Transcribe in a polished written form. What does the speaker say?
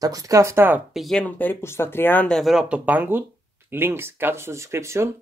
Τα ακουστικά αυτά πηγαίνουν περίπου στα 30 ευρώ από το Banggood, links κάτω στο description.